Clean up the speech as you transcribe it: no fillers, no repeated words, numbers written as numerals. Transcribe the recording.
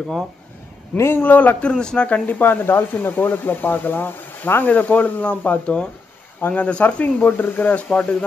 இருக்கும். நீங்களும் லக் இருந்துச்சுன்னா கண்டிப்பாக அந்த டால்ஃபினை கோவளத்தில் பார்க்கலாம். நாங்கள் இதை கோவளத்தில் தான் பார்த்தோம். அங்கே அந்த சர்ஃபிங் போட் இருக்கிற ஸ்பாட்டுக்கு தான்.